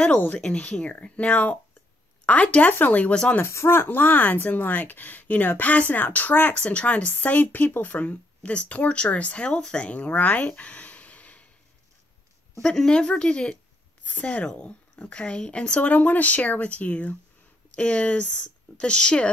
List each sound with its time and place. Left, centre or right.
0.4 s speech: centre
3.4 s speech: left
3.8 s speech: left
6.6 s speech: left
12.6 s a woman's voice: centre